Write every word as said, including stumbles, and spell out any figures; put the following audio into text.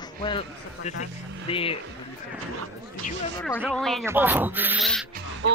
Well, the thing, the did you ever Or is it only in your body?